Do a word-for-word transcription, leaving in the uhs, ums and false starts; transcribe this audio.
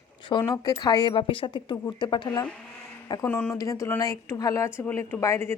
সৌনককে খাইয়ে বাপির সাথে একটু ঘুরতে পাঠালাম। এখন অন্য দিনের তুলনায় একটু ভালো আছে বলে একটু বাইরে যেতে।